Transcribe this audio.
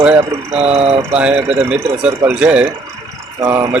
આપણી પાસે બધા મિત્ર સર્કલ છે.